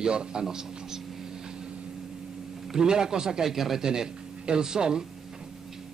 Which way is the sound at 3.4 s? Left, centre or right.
Centre.